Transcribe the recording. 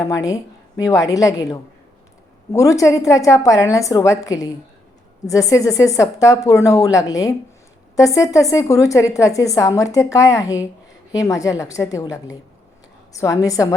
प्रमाणे मी वाडीला गेलो. गुरुचरित्राच्या पारायणाला सुरुवात केली. जसे जसे सप्ताह पूर्ण होऊ लागले तसे तसे गुरुचरित्राचे सामर्थ्य काय आहे हे माझ्या लक्षात येऊ लागले. स्वामी समर्थ.